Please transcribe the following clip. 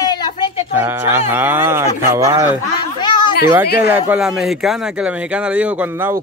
La frente toda hinchada. Ajá, cabal. Igual que con la mexicana, que la mexicana le dijo cuando andaba